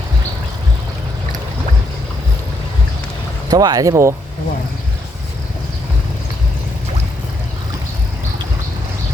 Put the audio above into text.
สวายที่โพ สว่าง